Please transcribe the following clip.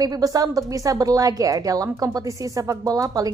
Mimpi besar untuk bisa berlaga dalam kompetisi sepak bola paling